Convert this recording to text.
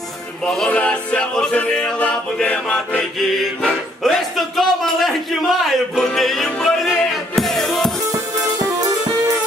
Молода ся оженила, буде мати діти. Лиш то маленьке має, буде їм боліти.